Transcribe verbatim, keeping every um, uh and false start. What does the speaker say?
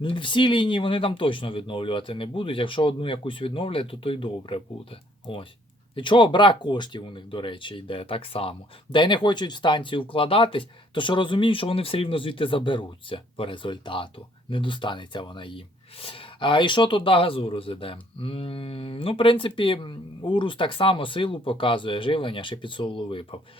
Всі лінії вони там точно відновлювати не будуть. Якщо одну якусь відновлять, то то й добре буде. Ось. І чого брак коштів у них, до речі, йде так само. Да й не хочуть в станцію вкладатись, то що розуміють, що вони все рівно звідти заберуться по результату. Не достанеться вона їм. А і що тут Дагаз Урус іде? М, Ну, в принципі, Урус так само силу показує, живлення, ще під солу випав.